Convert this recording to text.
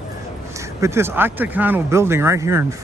But this octagonal building right here in